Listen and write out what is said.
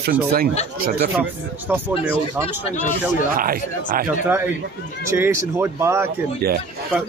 Thing. It's a different. It's tough on the old hamstrings, I'll tell you that. Aye, aye. You're trying to chase and hold back, and yeah. But